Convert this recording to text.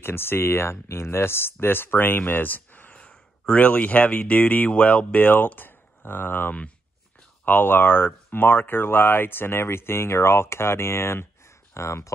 You can see, I mean, this frame is really heavy duty, well built. All our marker lights and everything are all cut in.